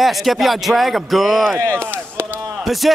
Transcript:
Yes, get behind, drag him. Good. Yes. Position.